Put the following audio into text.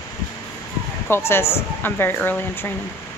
Colt says, I'm very early in training.